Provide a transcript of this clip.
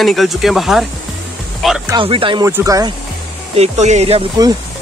निकल चुके हैं बाहर और काफ़ी टाइम हो चुका है। एक तो ये एरिया बिल्कुल।